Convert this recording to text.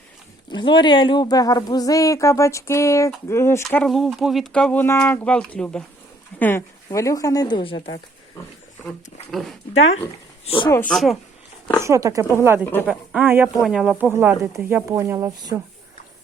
Глорія любить гарбузи, кабачки, шкарлупу від кавуна, гвалт любить. Валюха не дуже так. Да? Що? Що таке погладить тебе? А, я поняла, погладити, я поняла, все.